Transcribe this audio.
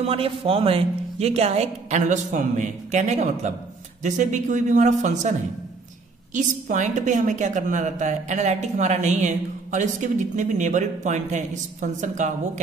हमारा ये फॉर्म है, ये क्या है, एक एनालॉगस फॉर्म में है। कहने का मतलब जैसे भी कोई भी हमारा फंक्शन है, इस पॉइंट पे हमें क्या करना रहता है, एनालिटिक हमारा नहीं है और इसके भी जितने भी नेबरहुड पॉइंट हैं इस फंक्शन का वो क्या।